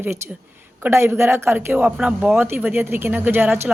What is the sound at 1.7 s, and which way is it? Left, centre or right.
A woman's voice, right.